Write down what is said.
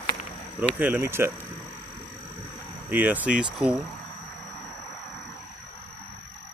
But okay, let me check. ESC's cool.